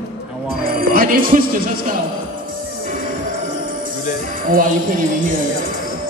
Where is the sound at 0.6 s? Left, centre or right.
Right.